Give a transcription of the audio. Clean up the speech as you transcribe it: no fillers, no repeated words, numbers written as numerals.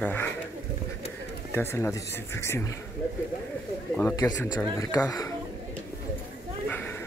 Te hacen la desinfección cuando quieres entrar al mercado.